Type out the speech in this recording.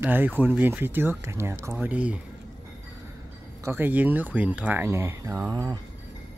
Đây khuôn viên phía trước cả nhà coi đi. Có cái giếng nước huyền thoại nè, đó.